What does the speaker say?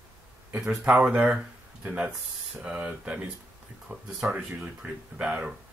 If there's power there, then that means the starter's usually pretty bad. Or